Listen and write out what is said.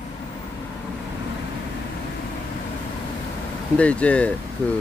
근데 이제 그